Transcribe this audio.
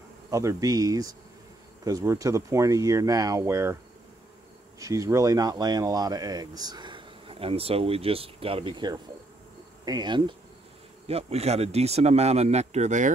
Other bees, because we're to the point of year now where she's really not laying a lot of eggs. And so we just got to be careful. And, yep, we got a decent amount of nectar there.